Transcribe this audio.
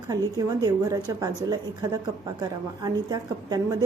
खाली किंवा देवघराच्या बाजूला एखादा कप्पा करावा आणि त्या कप्प्यांमध्ये.